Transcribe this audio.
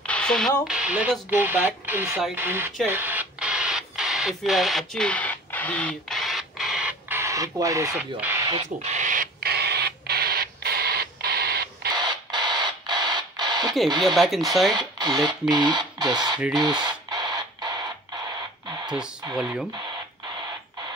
So now let us go back inside and check if we have achieved the required SWR. Let's go. Okay, we are back inside. Let me just reduce this volume.